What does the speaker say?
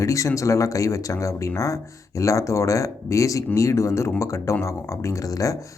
மெடிசன்ஸ்லலாம் கை வச்சாங்க அப்படின்னா எல்லாத்தோட பேசிக் நீடு வந்து ரொம்ப கட் டவுன் ஆகும் அப்படிங்கிறதுல.